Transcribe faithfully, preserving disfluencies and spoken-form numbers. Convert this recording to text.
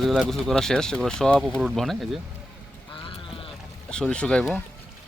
যেগুলো গোসল করা শেষ, সেগুলো সব উপরে উঠবো না, এই যে শরীর শুকাইবো।